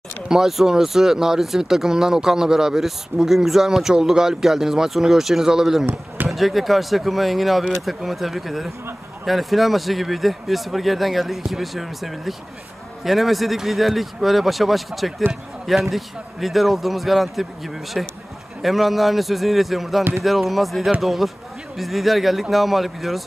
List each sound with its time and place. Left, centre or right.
0.3 s speech: centre
20.0 s speech: right
20.2 s speech: centre